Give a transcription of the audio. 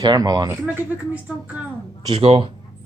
Caramel on it. Como é que eu vou comer isso tão calmo? Just go.